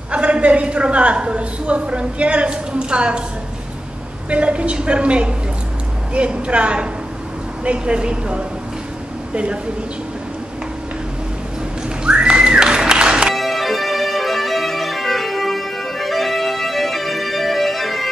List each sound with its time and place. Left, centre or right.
0.1 s a woman's voice: right
4.3 s a woman's voice: right
12.0 s music: right
13.3 s music: centre